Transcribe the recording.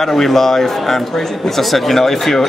Battery life, and as I said, you know, if you